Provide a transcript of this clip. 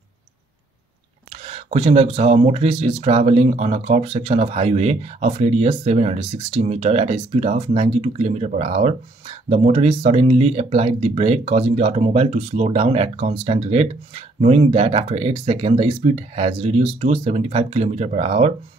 Question रहेको छ, motorist is travelling on a curved section of highway of radius 760 meter at a speed of 92 kilometer per hour. The motorist suddenly applied the brake, causing the automobile to slow down at constant rate, knowing that after 8 seconds the speed has reduced to 75 km per hour.